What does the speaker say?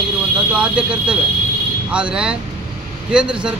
ಆಗಿರುವಂಥದ್ದು ಆದ್ಯ ಕರ್ತವ್ಯ. ಆದರೆ ಕೇಂದ್ರ ಸರ್ಕಾರ.